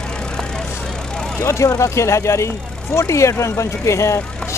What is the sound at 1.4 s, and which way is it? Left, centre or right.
Speech, left.